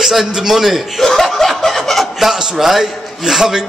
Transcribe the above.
Send money. That's right. You haven't.